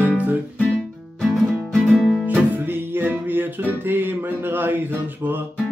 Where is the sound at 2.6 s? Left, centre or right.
Right.